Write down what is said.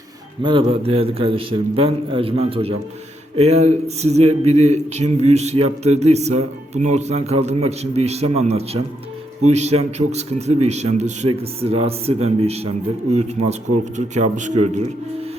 Merhaba değerli kardeşlerim, ben Ercüment Hocam. Eğer size biri cin büyüsü yaptırdıysa bunu ortadan kaldırmak için bir işlem anlatacağım. Bu işlem çok sıkıntılı bir işlemdir. Sürekli sizi rahatsız eden bir işlemdir. Uyutmaz, korkutur, kabus gördürür.